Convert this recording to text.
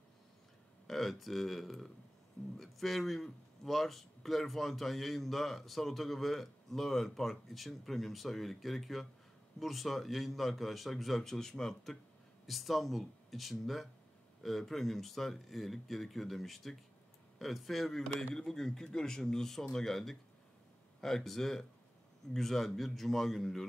Evet, Fairview var. Clairefontaine yayında. Saratoga ve Laurel Park için Premium Star üyelik gerekiyor. Bursa yayında arkadaşlar, güzel bir çalışma yaptık. İstanbul için de Premium Star üyelik gerekiyor demiştik. Evet, Fairview ile ilgili bugünkü görüşlerimizin sonuna geldik. Herkese güzel bir cuma günü diliyorum.